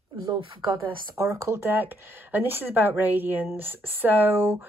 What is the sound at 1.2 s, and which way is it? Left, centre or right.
Speech, right.